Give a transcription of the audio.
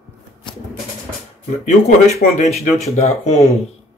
E o correspondente de eu te dar um